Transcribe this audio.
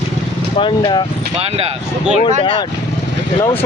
Panda. Panda gold. Gold 8 900.